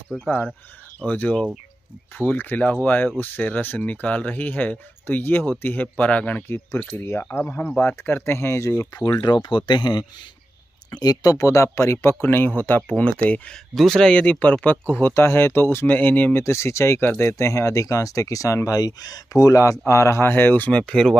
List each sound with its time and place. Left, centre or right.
0.1 s speech: centre
0.9 s speech: left
8.0 s speech: left
9.0 s speech: left
11.0 s speech: left; by 14.1 s centre
14.1 s speech: centre
16.3 s speech: left; by 21.2 s centre